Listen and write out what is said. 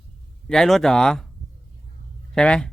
ย้ายรถเหรอ ใช่ไหม?